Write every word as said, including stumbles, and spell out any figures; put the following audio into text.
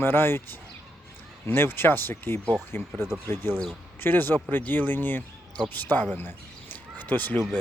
Вмирають не в час, який Бог їм предоприділив, через оприділені обставини. Хтось любить.